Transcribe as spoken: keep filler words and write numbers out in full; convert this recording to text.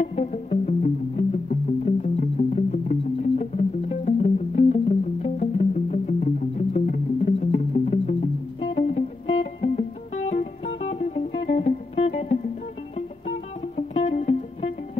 (no speech)